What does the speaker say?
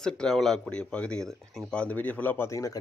Travel ஆகக்கூடிய பகுதி இது. நீங்கள் அந்த வீடியோ ஃபுல்லாக பார்த்தீங்கன்னா.